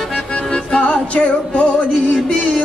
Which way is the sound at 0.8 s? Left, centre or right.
Left.